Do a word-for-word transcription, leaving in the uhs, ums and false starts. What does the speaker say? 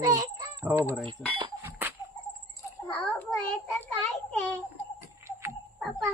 हवा भरायचं. हवा भरायचं काय ते? पप्पा.